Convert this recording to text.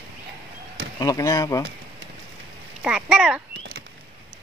Uleknya apa? Gatel.